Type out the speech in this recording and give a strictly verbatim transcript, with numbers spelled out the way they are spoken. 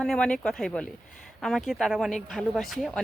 মানে অনেক কথাই বলে। আমাকে তারা অনেক ভালোবাসে।